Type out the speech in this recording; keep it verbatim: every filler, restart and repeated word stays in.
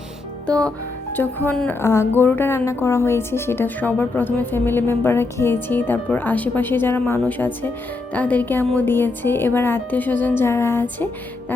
তো যখন গরুটা রান্না করা হয়েছে সেটা সবার প্রথমে ফ্যামিলি মেম্বাররা খেয়েছি, তারপর আশেপাশে যারা মানুষ আছে তাদেরকে আম্মু দিয়েছে, এবার আত্মীয় স্বজন যারা আছে।